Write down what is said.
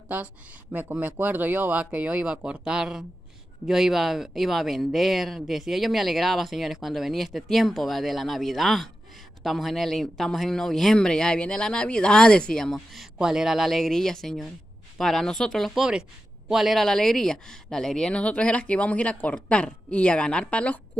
Me acuerdo yo, va, que yo iba a cortar, yo iba a vender, decía, yo me alegraba, señores, cuando venía este tiempo, va, de la Navidad. Estamos en noviembre, ya viene la Navidad, decíamos. ¿Cuál era la alegría, señores? Para nosotros los pobres, ¿cuál era la alegría? La alegría de nosotros era que íbamos a ir a cortar y a ganar para los